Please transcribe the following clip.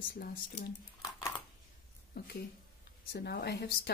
This last one. Okay, so now I have stuck.